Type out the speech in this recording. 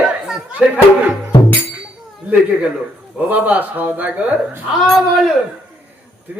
সেখানে লেগে গেল। ও বাবা সওদাগর, হ্যাঁ বলো। তুমি।